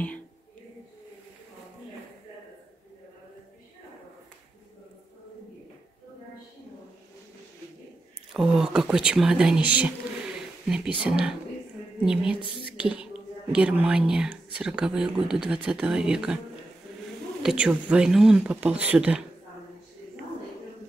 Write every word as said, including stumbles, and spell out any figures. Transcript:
О, какое чемоданище. Написано: немецкий, Германия, сороковые годы двадцатого века. Это что, в войну он попал сюда?